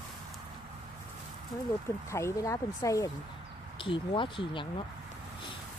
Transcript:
ฮอยรถเพิ่นไถเวลาเพิ่นใส่อั่น ขี้งัวขี้หยังเนาะ